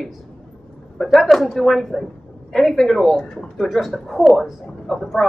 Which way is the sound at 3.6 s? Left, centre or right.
Centre.